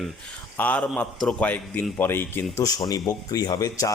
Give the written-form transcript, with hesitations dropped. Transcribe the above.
আর মাত্র কয়েকদিন পরেই কিন্তু শনি বক্রি হবে।